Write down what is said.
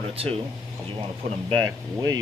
Too, because you want to put them back where you